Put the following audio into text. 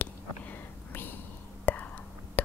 Mi.